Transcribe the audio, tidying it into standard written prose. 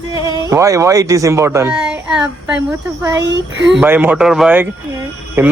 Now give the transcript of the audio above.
Why it is important? By motorbike. By motor bike.